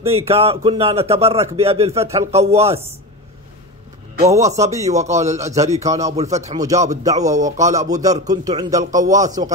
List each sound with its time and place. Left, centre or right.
0.0 s a man's voice: centre
4.3 s speech: centre
4.8 s a man's voice: right
7.1 s speech: centre
7.4 s a man's voice: right